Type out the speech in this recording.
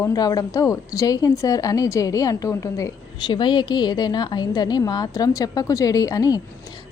రావడంతో జై హింద్ సార్ అని జేడీ అంటూ ఉంటుంది. శివయ్యకి ఏదైనా అయిందని మాత్రం చెప్పకు జేడీ అని.